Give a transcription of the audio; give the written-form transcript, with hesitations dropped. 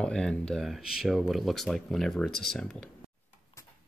And show what it looks like whenever it's assembled.